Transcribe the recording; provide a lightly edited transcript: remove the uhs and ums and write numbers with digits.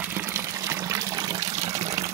(no speech)